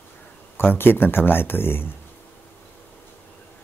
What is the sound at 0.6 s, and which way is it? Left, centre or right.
Speech, left.